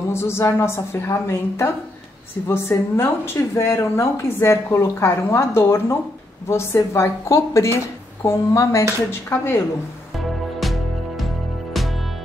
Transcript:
Vamos usar nossa ferramenta. Se você não tiver ou não quiser colocar um adorno, você vai cobrir com uma mecha de cabelo.